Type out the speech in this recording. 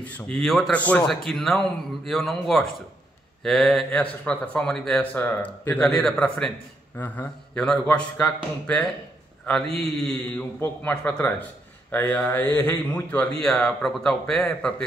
E outra coisa que eu não gosto é essas plataformas, essa pedaleira para frente. Eu gosto de ficar com o pé ali um pouco mais para trás. Aí errei muito ali para botar o pé, para pegar.